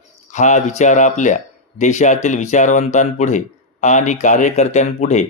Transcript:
हा विचार आपल्या देशातील विचारवंतांपुढे आणि कार्यकर्त्यांपुढे.